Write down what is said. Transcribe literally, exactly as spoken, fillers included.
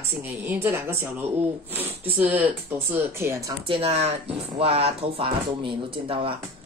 性而已，因为这两个小人物就是都是可以很常见啊，衣服啊、头发啊都每天都见到啦。